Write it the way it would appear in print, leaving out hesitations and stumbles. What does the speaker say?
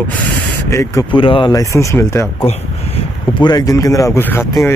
एक पूरा लाइसेंस मिलता है आपको, वो पूरा एक दिन के अंदर आपको सिखाते हैं।